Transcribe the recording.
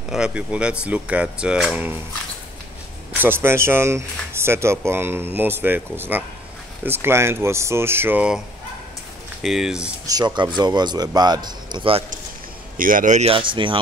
All right, people, let's look at suspension setup on most vehicles. Now, this client was so sure his shock absorbers were bad. In fact, he had already asked me how